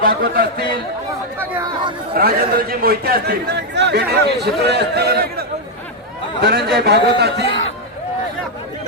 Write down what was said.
भागवत असतील, राजेंद्रजी मोहिते असतील, गणेशजी शितोळे असतील, धनंजय भागवत असतील.